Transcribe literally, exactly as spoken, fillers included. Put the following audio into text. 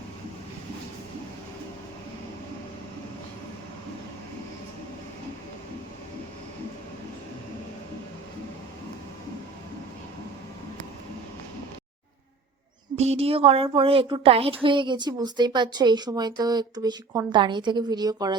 Video করার পরে একটু টায়ার্ড হয়ে গেছি, বুঝতেই পারছো এই সময় তো একটু বেশিক্ষণ দাঁড়িয়ে থেকে ভিডিও করা।